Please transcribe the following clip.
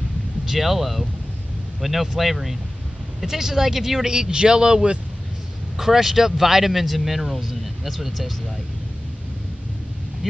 Jell-O with no flavoring. It tasted like if you were to eat Jell-O with crushed up vitamins and minerals in it. That's what it tasted like. You